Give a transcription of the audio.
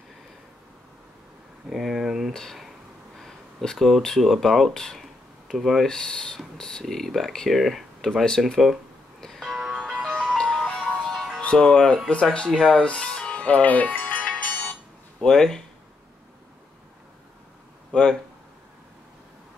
And let's go to about device. Let's see back here, device info. So this actually has way.